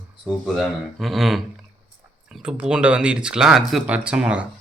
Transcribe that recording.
Soup தானே. இப்போ பூண்டை வந்து இடிச்சுக்கலாம். அடுத்து பச்சை மிளகா.